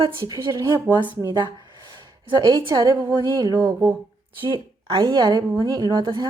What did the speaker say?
같이 표시를 해 보았습니다. 그래서 H 아래 부분이 일로 오고 G, I 아래 부분이 일로 왔다 생각.